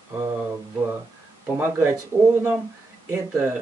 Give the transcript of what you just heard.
Помогать овнам – это